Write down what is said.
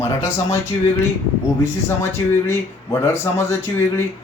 मराठा समाजाची वेगळी, OBC समाजाची वेगळी, वडार समाजाची वेगळी.